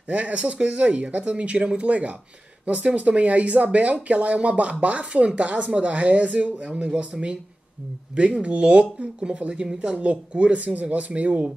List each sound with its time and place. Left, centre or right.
0.1 s speech: right